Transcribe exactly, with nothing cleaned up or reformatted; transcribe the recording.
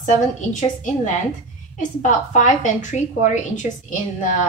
seven inches in length. It's about five and three quarter inches in uh,